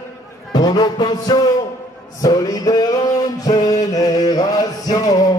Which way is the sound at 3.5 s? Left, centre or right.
Left.